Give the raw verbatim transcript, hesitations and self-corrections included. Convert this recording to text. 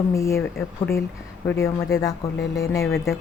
तुम्ही पुढील व्हिडिओमध्ये दाखवलेले नैवेद्य.